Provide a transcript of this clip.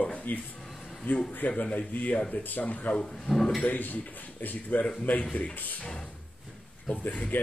If you have an idea that somehow the basic, as it were, matrix of the